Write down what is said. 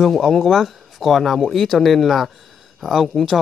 Hương của ông các bác còn là một ít cho nên là ông cũng cho.